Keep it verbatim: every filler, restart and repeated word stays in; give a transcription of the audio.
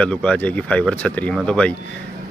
Look आ जाएगी fibre छतरी में तो भाई।